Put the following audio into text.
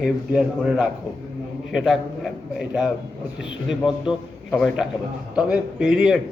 FDR করে রাখো, সেটা এটা প্রতিশ্রুতিবদ্ধ, সবাই টাকা পাবে। তবে পিরিয়ড।